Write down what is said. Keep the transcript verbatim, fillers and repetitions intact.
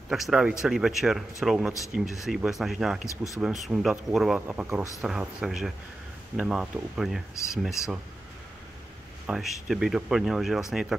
Tak stráví celý večer, celou noc s tím, že se ji bude snažit nějakým způsobem sundat, urvat a pak roztrhat, takže nemá to úplně smysl. A ještě bych doplnil, že vlastně i ta